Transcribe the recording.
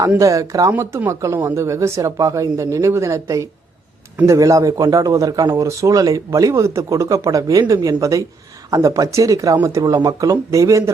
அந்த கிராமத்து மக்களும் வெகு சிறப்பாக இந்த நினைவு தினத்தை, இந்த விழாவை கொண்டாடுவதற்கான ஒரு சூழலை வழிவகுத்து கொடுக்கப்பட வேண்டும் என்பதை அந்த பச்சேரி கிராமத்தில் உள்ள மக்களும் தேவேந்திர